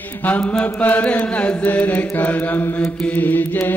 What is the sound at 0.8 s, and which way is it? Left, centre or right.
Mantra, left.